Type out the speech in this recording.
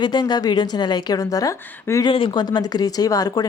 ఈ విధంగా వీడియోని చిన్న లైక్ ఇవ్వడం ద్వారా వీడియో అనేది ఇంకొంతమందికి రీచ్ అయ్యి వారు కూడా.